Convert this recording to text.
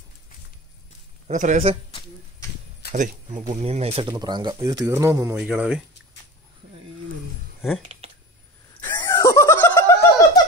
എടാ ശ്രേയസേ, അതെ നമുക്ക് ഉണ്ണിയെ നൈസായിട്ടൊന്ന് പ്രാങ്കാം. ഇത് തീർന്നോന്ന് നോക്കിക്കടാവേ. ഏ?